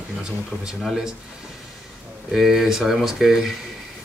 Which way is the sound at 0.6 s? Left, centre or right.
Centre.